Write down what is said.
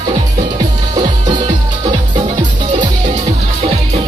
(no speech)